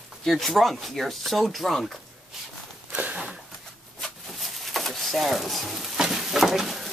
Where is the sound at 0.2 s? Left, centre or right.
Centre.